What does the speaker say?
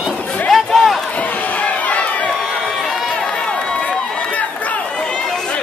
Hands up!